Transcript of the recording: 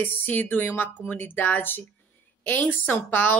Crescido em uma comunidade em São Paulo.